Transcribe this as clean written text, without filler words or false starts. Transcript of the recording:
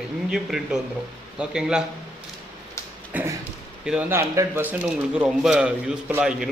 இங்கேயும் பிரிண்ட் வந்துடும். ஓகேங்களா? இது வந்து 100% உங்களுக்கு ரொம்ப யூஸ்ஃபுல்லாக இருக்கும்.